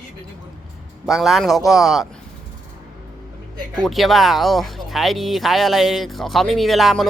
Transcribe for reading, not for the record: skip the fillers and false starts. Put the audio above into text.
บางร้านเขาก็ พูดแค่ว่าโอ้ขายดีขายอะไรเขาไม่มีเวลามา